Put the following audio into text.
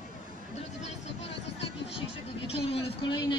Drodzy Państwo, po raz ostatni dzisiejszego wieczoru, ale w kolejnej.